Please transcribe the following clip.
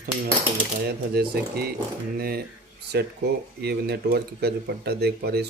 हमने आपको बताया था जैसे कि हमने सेट को ये नेटवर्क का जो पट्टा देख पा रहे हैं।